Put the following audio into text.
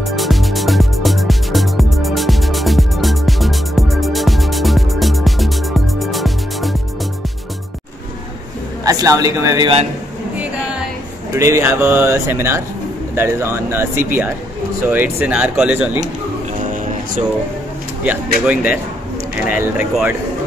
Assalamu alaikum everyone. Hey guys. Today we have a seminar that is on CPR. So it's in our college only. So yeah, we're going there and I'll record.